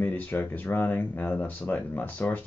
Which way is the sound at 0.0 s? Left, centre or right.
Left.